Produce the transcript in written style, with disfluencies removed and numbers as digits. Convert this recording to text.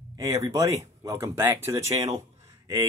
Hey everybody, welcome back to the channel. Hey,